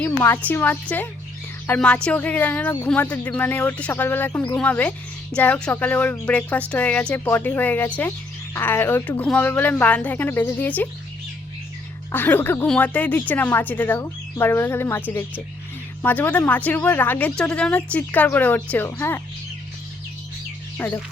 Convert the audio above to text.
মাছি মারছে, আর মাছি ওকে জানি না ঘুমাতে মানে ও একটু সকালবেলা এখন ঘুমাবে। যাই হোক, সকালে ওর ব্রেকফাস্ট হয়ে গেছে, পটি হয়ে গেছে, আর ও একটু ঘুমাবে বলে আমি বারান্দা এখানে বেঁধে দিয়েছি। আর ওকে ঘুমাতেই দিচ্ছে না মাছিতে। দেখো বারে বারে খালি মাছি দেখছে, মাঝে মধ্যে মাছির উপর রাগের চোটে যেন না চিৎকার করে উঠছে ও। হ্যাঁ, ওই দেখো।